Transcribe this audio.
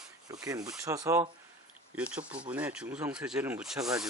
이렇게 묻혀서 이쪽 부분에 중성세제를 묻혀가지고.